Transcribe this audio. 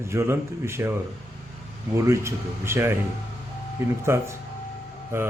ज्वलंत विषयावर बोलू इच्छितो. विषय आहे की नुकताच.